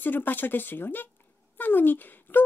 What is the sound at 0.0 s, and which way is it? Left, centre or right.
Speech, left.